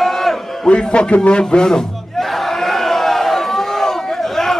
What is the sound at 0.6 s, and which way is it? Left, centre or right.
Speech, left.